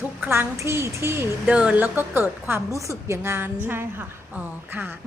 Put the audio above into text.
ทุกครั้งที่เดินแล้วก็เกิดความรู้สึกอย่างนั้น ใช่ค่ะ อ๋อค่ะ